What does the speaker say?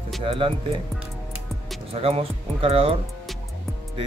Hacia adelante, nos sacamos un cargador de